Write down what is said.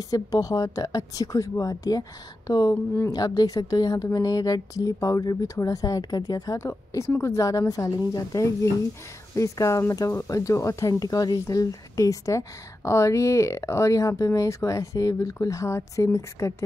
इससे बहुत अच्छी खुशबू आती है। तो आप देख सकते हो यहाँ पे मैंने red chilli powder भी थोड़ा सा ऐड कर दिया था। तो इसमें कुछ ज़्यादा मसाले नहीं जाते हैं, यही इसका मतलब जो authentic original test है। और यहाँ पे मैं इसको ऐसे बिल्कुल हाथ से मिक्स करते।